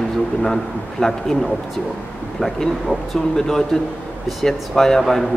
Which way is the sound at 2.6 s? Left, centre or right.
Centre.